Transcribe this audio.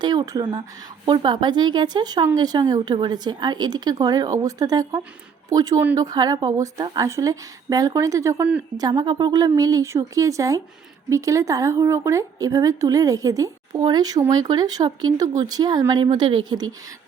উঠলো না। ওর বাবা যেই গেছে সঙ্গে সঙ্গে উঠে পড়েছে। আর এদিকে ঘরের অবস্থা দেখো, প্রচণ্ড খারাপ অবস্থা। আসলে ব্যালকনিতে যখন জামা কাপড়গুলো মেলি শুকিয়ে যায়, বিকেলে তাড়াহুড়ো করে এভাবে তুলে রেখে দিই, পরে সময় করে সব কিন্তু গুছিয়ে আলমারির মধ্যে রেখে দিই।